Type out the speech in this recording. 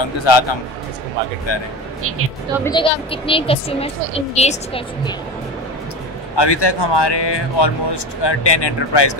उनके साथ हम इसको मार्केट कर रहे हैं। ठीक है, तो अभी तक आप कितने कस्टमर्स को इंगेज कर चुके हैं? अभी तक हमारे ऑलमोस्ट 10 एंटरप्राइज।